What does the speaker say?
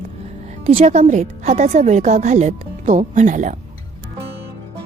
तिच्या कमरेत हाताचा विळखा घालत तो म्हणाला.